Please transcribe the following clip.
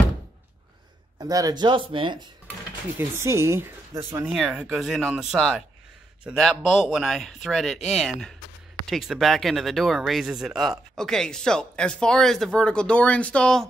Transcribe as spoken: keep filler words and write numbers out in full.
And that adjustment, you can see this one here, it goes in on the side. So that bolt, when I thread it in, takes the back end of the door and raises it up. Okay, so as far as the vertical door install,